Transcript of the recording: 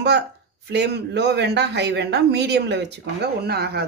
ரொம்ப flame low வேண்டாம், high வேண்டாம், மீடியமில் வச்சுக்கோங்க, ஒன்றும் ஆகாது.